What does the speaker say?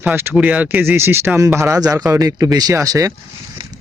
First courier KG system ভাড়া, যার কারণে একটু বেশি আসে।